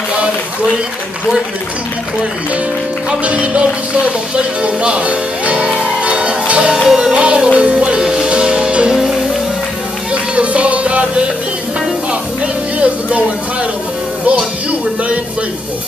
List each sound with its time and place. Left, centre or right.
3.3 s music: right
8.0 s music: centre
10.1 s music: right
12.7 s a sound: right
14.2 s music: right